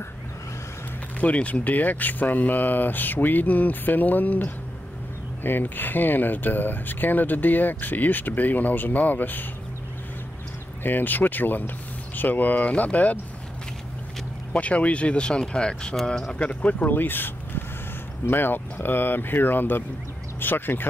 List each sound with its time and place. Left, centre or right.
1.2 s speech: left
10.8 s speech: left
14.5 s speech: left
16.3 s speech: left
16.9 s speech: left